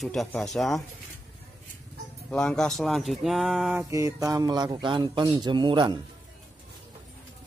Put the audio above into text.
Sudah basah. Langkah selanjutnya kita melakukan penjemuran.